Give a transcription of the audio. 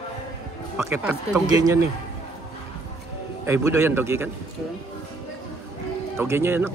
Pakai togenya nih. Ibu doyan toge kan? Togenya enak.